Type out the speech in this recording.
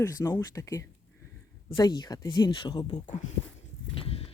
Знову ж таки заїхати з іншого боку.